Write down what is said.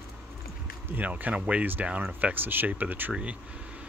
You know, kind of weighs down and affects the shape of the tree.